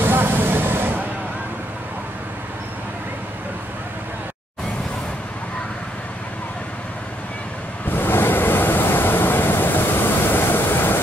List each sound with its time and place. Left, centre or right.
0.0 s music: right
7.9 s waves: left